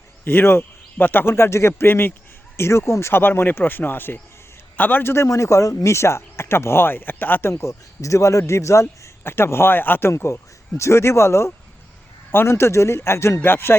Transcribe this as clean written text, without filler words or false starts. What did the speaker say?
Hero বা তখনকার যুগে প্রেমিক, এরকম সবার মনে প্রশ্ন আসে। আবার যদি মনে করো মিশা, একটা ভয়, একটা আতঙ্ক। যদি বলো ডিপজল, একটা ভয়, আতঙ্ক। যদি বলো অনন্ত জলিল একজন ব্যবসায়ী।